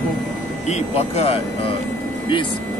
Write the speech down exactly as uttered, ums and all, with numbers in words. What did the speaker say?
И пока весь